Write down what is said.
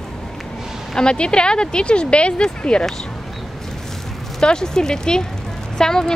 Ама ти трябва да тичаш без да спираш. То ще си лети. Само внимавай.